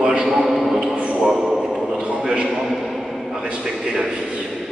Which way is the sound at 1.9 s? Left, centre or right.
Right.